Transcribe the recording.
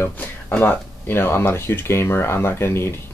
I'm not a huge gamer. I'm not going to need,